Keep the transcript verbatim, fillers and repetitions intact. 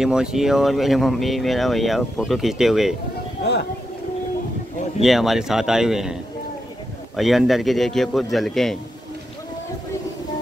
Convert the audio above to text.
मौसी और मेरी मम्मी, मेरा भैया फोटो खींचते हुए ये हमारे साथ आए हुए हैं। और ये अंदर की देखिए कुछ झलकें।